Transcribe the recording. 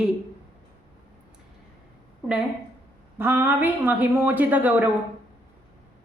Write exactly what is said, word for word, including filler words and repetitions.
ഇവിടെ ഭാവി മഹിമോചിത ഗൗരവം.